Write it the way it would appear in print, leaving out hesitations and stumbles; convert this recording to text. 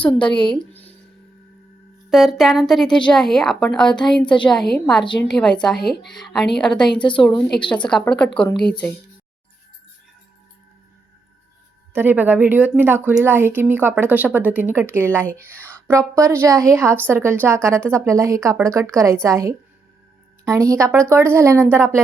सुंदर येईल. तर त्यानंतर इथे जे आहे आपण अर्धा इंच जे आहे मार्जिन ठेवायचं आहे आणि अर्धा इंच सोडून एक्स्ट्राचं कापड कट करून घ्यायचं आहे. तर हे बघा, व्हिडिओत मी दाखवलेलं आहे की मी कापड कशा पद्धतीने कट केलेलं आहे. प्रॉपर जे आहे हाफ सर्कलच्या आकारातच आपल्याला हे कापड कट करायचं आहे आणि हे कापड कट झाल्यानंतर आपल्याला.